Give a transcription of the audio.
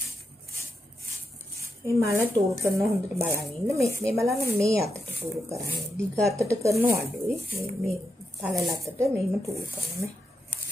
මේ මල ටූල් කරනවා හොඳට බලන් ඉන්න. මේ බලන්න මේ අතට ටූල් කරන්නේ. දිග අතට කරනවා අඩුයි. මේ පළල අතට මෙහෙම ටූල් කරනවා.